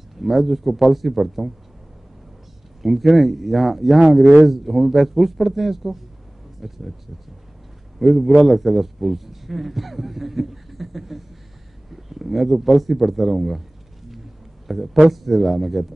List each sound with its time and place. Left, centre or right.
0.2 s a man's voice: centre
2.8 s a man's voice: centre
8.0 s a man's voice: centre
14.7 s a man's voice: centre